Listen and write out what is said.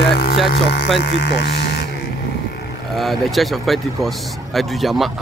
The Church of Pentecost, the Church of Pentecost, Adugyama.